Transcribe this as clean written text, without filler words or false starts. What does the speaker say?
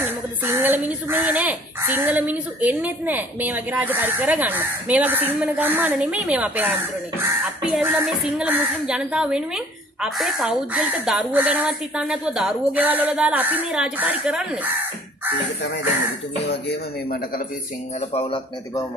මොකද සිංහල මිනිස්සු මෙහෙ නෑ. සිංහල මිනිස්සු එන්නෙත් නෑ මේ වගේ රාජකාරි කරගන්න. මේ වගේ සිංහල ගම්මාන නෙමෙයි මේවා අපේ හාමුදුරනේ. අපි ඇවිල්ලා මේ සිංහල මුස්ලිම් ජනතාව වෙනුවෙන් අපේ පෞද්ගලික දරුවෝ ගැනවත් හිතන්නේ නැතුව දරුවෝ ගෙවල් වල දාලා අපි මේ රාජකාරි කරන්නේ. ඒක තමයි දැන් ඔබතුමිය වගේම මේ මඩකලපුවේ සිංහල පවුලක් නැති බව.